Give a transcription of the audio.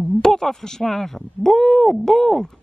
Bot afgeslagen. Boe, boe.